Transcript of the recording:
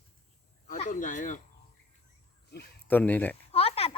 เอาต้นใหญ่เนาะ ต้นนี้แหละ พอตัด